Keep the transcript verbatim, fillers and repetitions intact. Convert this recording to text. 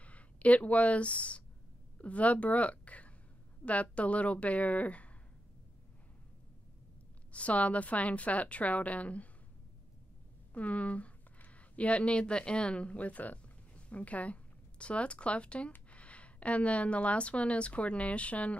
It was the brook that the little bear saw the fine fat trout in. Mm. You need the in with it. Okay, so that's clefting. And then the last one is coordination.